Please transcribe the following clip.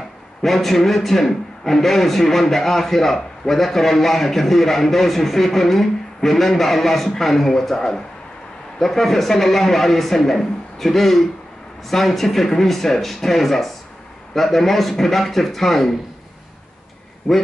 Want to meet Him, and those who want the akhirah, وَذَكَرَ اللَّهَ كَثِيرًا, and those who frequently remember Allah subhanahu wa ta'ala. The Prophet sallallahu alayhi wa sallam, today scientific research tells us that the most productive time which